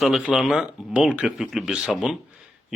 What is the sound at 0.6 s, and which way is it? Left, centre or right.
Speech, centre.